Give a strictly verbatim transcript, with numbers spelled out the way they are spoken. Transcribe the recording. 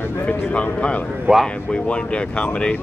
fifty pound pilot. Wow. And we wanted to accommodate.